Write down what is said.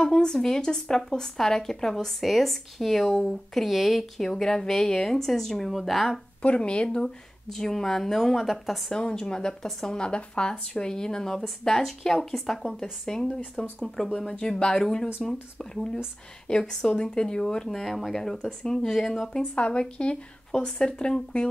Alguns vídeos para postar aqui para vocês que eu criei, que eu gravei antes de me mudar, por medo de uma não adaptação, de uma adaptação nada fácil aí na nova cidade, que é o que está acontecendo. Estamos com um problema de barulhos, muitos barulhos. Eu que sou do interior, né, uma garota assim ingênua, pensava que fosse ser tranquilo.